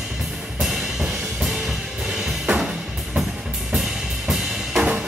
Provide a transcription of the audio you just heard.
(no speech)